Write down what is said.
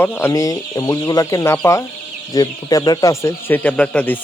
আমি মুরগিগুলাকে নাপা যে ট্যাবলেটটা আছে সেই ট্যাবলেটটা দিচ্ছি।